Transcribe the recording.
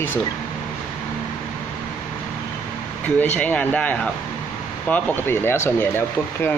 ที่สุด คือให้ใช้งานได้ครับ เพราะปกติแล้วส่วนใหญ่แล้วพวกเครื่อง